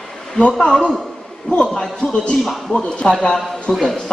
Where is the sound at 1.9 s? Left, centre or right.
Centre.